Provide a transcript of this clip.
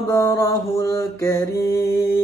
Qabrahul karim.